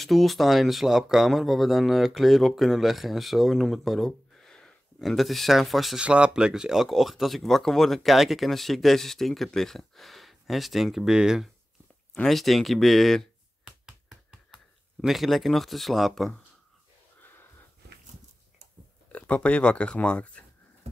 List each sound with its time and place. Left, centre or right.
0.0 s speech: centre
5.9 s speech: centre
14.5 s speech: centre
17.2 s sniff: left
19.1 s speech: centre